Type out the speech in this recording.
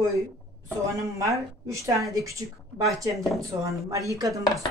Boy soğanım var. 3 tane de küçük bahçemden soğanım var. Yıkadım.